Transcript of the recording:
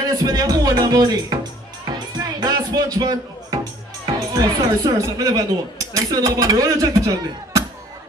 You spend your own money. That's right. Now SpongeBob. Oh, sorry, I never know. I said no, but roll the Jackie Chan there.